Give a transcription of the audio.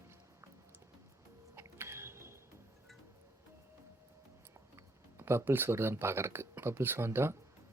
Bubbles வருதான்னு பார்க்குறக்கு. Bubbles வந்தால்.